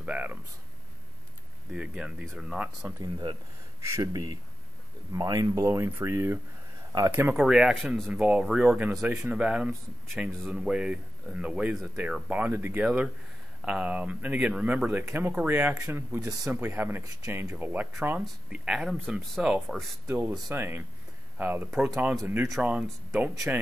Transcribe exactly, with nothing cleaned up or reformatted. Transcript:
Of atoms. The, again, these are not something that should be mind-blowing for you. Uh, chemical reactions involve reorganization of atoms, changes in way in the ways that they are bonded together. Um, and again, remember the chemical reaction, we just simply have an exchange of electrons. The atoms themselves are still the same. Uh, the protons and neutrons don't change.